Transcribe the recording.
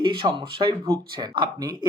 এই সমস্যায় ভুগছেন। আপনি